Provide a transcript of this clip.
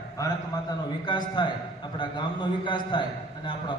ભારત માતાનો વિકાસ થાય, આપણા ગામનો વિકાસ થાય અને આપણા.